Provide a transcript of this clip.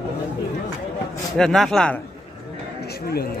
Ya narxlari 3 million.